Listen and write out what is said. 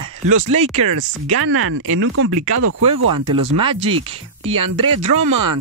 Los Lakers ganan en un complicado juego ante los Magic y Andre Drummond.